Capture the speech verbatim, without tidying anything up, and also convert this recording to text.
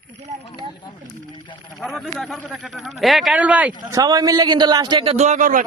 এ কারুল ভাই, সবাই মিললে কিন্তু লাস্টে একটা দোয়া করবা।